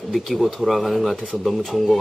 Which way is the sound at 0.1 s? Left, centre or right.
Centre.